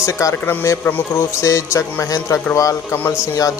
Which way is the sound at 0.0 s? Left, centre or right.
Left.